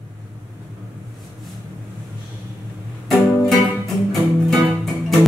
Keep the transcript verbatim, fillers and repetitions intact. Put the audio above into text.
(no speech)